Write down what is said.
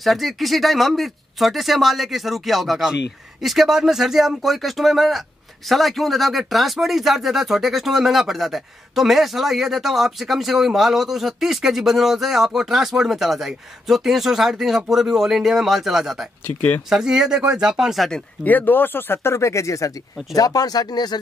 Sir जी किसी time हम भी छोटे से माल लेके शुरू किया होगा काम। इसके बाद में सर जी हम कोई कस्टमर में सलाह क्यों देता हूँ कि ट्रांसपोर्ट ही चार्ज देता है, छोटे कस्टमर महंगा पड़ जाता है। तो मैं सलाह ये देता हूँ आपसे कम से कम माल हो तो उसमें 30 केजी वजन होना चाहिए, आपको ट्रांसपोर्ट में चला जाएगा। जो 300 350 पूरे भी ऑल इंडिया में माल चला जाता है। ठीक है सर जी। ये देखो ये जापान साटिन, ये 270 रुपए केजी है सर जी। अच्छा। जापान साटिन है सर।